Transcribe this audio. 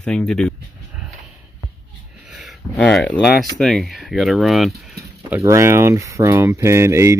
Thing to do. All right, last thing, I gotta run a ground from pin